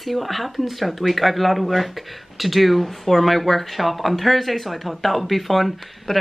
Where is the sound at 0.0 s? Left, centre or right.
Centre.